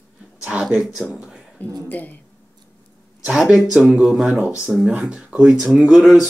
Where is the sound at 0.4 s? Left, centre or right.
Centre.